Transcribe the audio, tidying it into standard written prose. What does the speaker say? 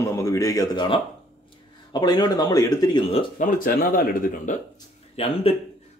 നമുക്ക് വീഡിയോയ്ക്കകത്ത് കാണാം. അപ്പോൾ ഇതിനുവേണ്ടി നമ്മൾ എടുത്തിരിക്കുന്നത്, നമ്മൾ ചനാദാൽ എടുത്തിട്ടുണ്ട്. 2